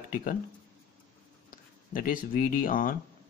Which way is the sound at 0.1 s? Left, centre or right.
Left.